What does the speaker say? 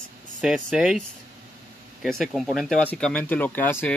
C6, que ese componente básicamente lo que hace